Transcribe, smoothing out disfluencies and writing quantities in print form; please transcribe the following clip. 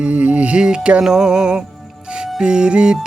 কেন? পীরিতি।